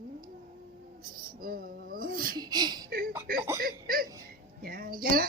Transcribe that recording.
Oh. Yan, yan.